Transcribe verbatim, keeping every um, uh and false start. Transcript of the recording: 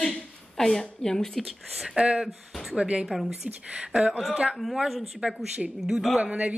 Ah, il y, y a un moustique. Euh, tout va bien, il parle au moustique. Euh, en tout cas, moi, je ne suis pas couchée. Doudou, à mon avis,